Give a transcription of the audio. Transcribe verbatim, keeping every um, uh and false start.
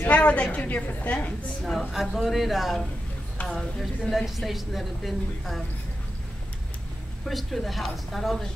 How are they two different things? No, I voted, uh, uh, there's been legislation that has been, um, pushed through the House, not only.